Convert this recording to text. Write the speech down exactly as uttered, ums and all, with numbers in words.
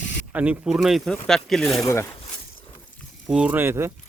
आणि पूर्ण इथं पॅक केलेलं आहे बघा, पूर्ण इथं.